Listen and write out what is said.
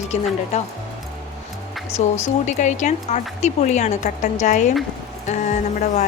ഇരിക്കുന്നുണ്ട് കേട്ടോ. സോസ് കൂട്ടി കഴിക്കാൻ അടിപൊളിയാണ്. കട്ടൻ ചായയും നമ്മുടെ.